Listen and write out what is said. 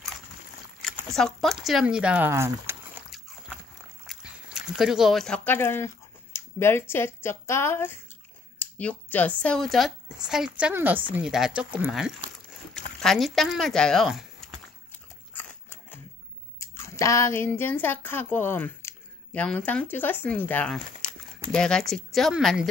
석박지랍니다. 그리고 젓갈은 멸치액젓과 육젓, 새우젓 살짝 넣습니다. 조금만. 간이 딱 맞아요. 딱 인증샷하고 영상 찍었습니다. 내가 직접 만든.